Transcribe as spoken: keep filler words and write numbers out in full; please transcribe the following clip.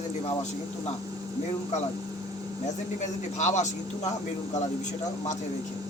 ভাব আসে কিন্তু না, মেরুন কালারই, ম্যাজেন্ডি ম্যাজেন্ডি ভাব আসে কিন্তু না, মেরুন কালার। এই বিষয়টা মাথায় রেখে।